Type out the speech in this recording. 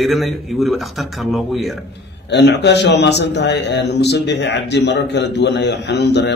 Fiirinayo iyo weliba dhakhtarka loogu yeeray. Nuckaasha, waa mahadsan tahay. Muuse Biixi Cabdi marar kala duwan ayuu xanuun dareem.